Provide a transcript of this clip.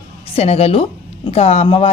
శనగలు, ఇంకా అమ్మవారి.